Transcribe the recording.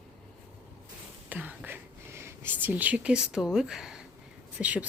Так, стільчики, столик. Це щоб